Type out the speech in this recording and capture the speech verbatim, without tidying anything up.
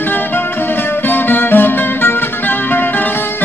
(no speech)